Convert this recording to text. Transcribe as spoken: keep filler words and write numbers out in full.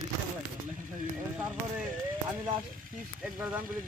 তারপরে আমি লাস্ট ফিস একবার দাম বলি।